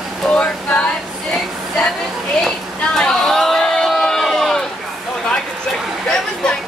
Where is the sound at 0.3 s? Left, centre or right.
Centre.